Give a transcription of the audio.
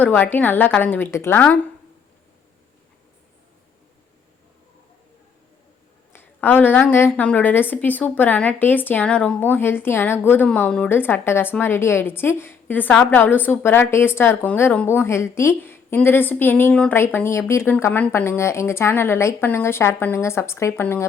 ஒரு வாட்டி நல்லா கலந்து விட்டுக்கலாம். அவ்வளோதாங்க, நம்மளோட ரெசிபி சூப்பரான டேஸ்டியான ரொம்பவும் ஹெல்த்தியான கோதுமை மாவு நூடுல்ஸ் அட்டகாசமாக ரெடி ஆகிடுச்சு. இது சாப்பிட அவ்வளோ சூப்பராக டேஸ்ட்டாக இருக்குங்க, ரொம்பவும் ஹெல்த்தி. இந்த ரெசிபியை நீங்களும் ட்ரை பண்ணி எப்படி இருக்குன்னு கமெண்ட் பண்ணுங்கள். எங்கள் சேனலை லைக் பண்ணுங்கள், ஷேர் பண்ணுங்கள், சப்ஸ்கிரைப் பண்ணுங்கள்.